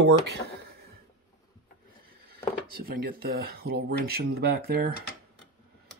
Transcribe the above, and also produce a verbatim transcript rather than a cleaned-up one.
Work. See if I can get the little wrench in the back there.